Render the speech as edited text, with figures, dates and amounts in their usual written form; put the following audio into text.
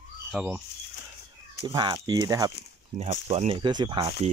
ครับผม 15 ปีนะครับ นี่ครับ สวนนี่คือ 15 ปี